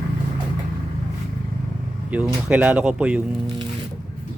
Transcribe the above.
Yung kilala ko po yung.